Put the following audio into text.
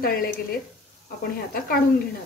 तळले गेलेत. आपण हे आता काढून घेणार.